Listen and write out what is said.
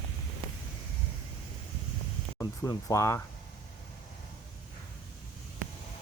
ต้นเฟื่องฟ้า